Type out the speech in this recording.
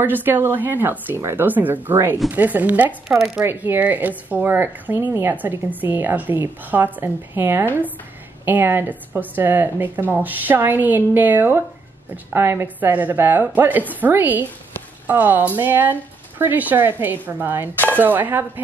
Or just get a little handheld steamer. Those things are great. This next product right here is for cleaning the outside, you can see, of the pots and pans. And it's supposed to make them all shiny and new, which I'm excited about. What? It's free? Oh man, pretty sure I paid for mine. So I have a